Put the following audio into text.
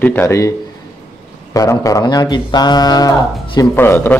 Jadi dari barang-barangnya kita simple, terus.